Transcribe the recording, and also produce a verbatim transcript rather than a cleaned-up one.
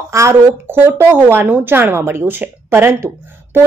આરોપ ખોટો હોવાનું જાણવા મળ્યું છે, પરંતુ